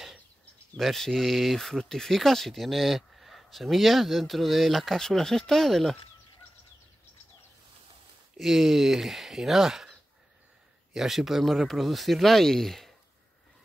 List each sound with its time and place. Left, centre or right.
0.7 s speech: centre
8.4 s speech: centre